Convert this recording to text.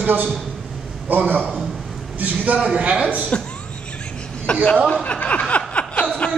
Goes, oh no, did you get that on your hands? Yeah. That's where